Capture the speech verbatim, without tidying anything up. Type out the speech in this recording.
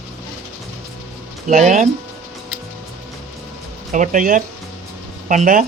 Lion, আবার tiger, পান্ডা।